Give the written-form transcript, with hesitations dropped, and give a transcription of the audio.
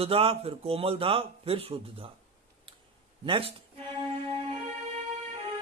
धा, फिर कोमल धा, फिर शुद्ध धा। नेक्स्ट।